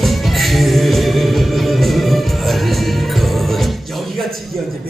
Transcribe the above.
그 발것 여기가 드디어 이제.